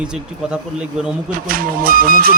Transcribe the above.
নিচে একটি কথা পড়ে লিখবেন, অমুকের কন্যা অমুক, অমুকের।